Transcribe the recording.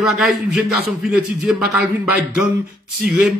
Bagay, m jenn gason m fin etidye, m pa ka al vin bay gang tire m.